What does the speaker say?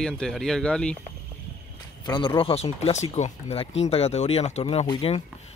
Entre Ariel Gali, Fernando Rojas, un clásico de la quinta categoría en los torneos weekend.